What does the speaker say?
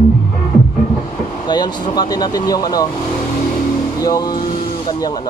Ngayon susukatin natin yung ano, yung kanyang ano.